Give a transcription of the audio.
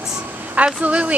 Absolutely.